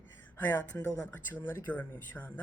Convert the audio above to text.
Hayatında olan açılımları görmüyor şu anda.